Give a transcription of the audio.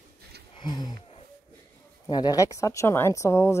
Ja, der Rex hat schon ein zu Hause.